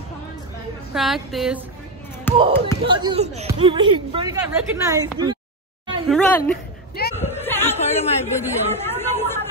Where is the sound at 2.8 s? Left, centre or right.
Centre.